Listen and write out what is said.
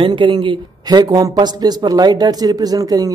करेंगे। है को हम फर्स्ट प्लेस पर लाइट डॉट से रिप्रेजेंट करेंगे।